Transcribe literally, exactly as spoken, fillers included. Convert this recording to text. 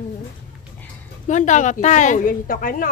Muốn đo cái tay.